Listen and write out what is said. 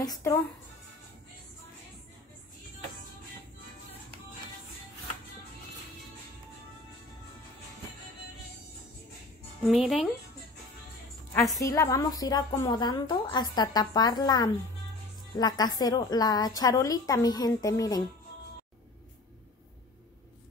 Muestro. Miren, así la vamos a ir acomodando hasta tapar la charolita, mi gente, miren.